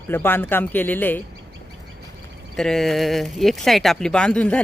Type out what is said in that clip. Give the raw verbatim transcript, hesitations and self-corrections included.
आपलं बांधकाम केलेलं आहे. तर एक साईड आपली बांधून झाली.